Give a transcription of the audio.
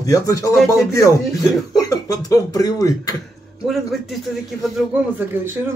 Я сначала обалдел, потом привык. Может быть, ты все-таки по-другому заговоришь.